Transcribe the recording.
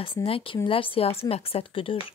Kimlər siyasi məqsəd güdür?